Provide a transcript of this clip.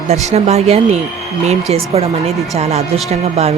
దర్శన భాగ్యాన్ని మేం చేసుకోవడం అనేది చాలా అదృష్టంగా.